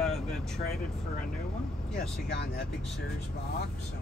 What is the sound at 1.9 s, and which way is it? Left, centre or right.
Speech, left.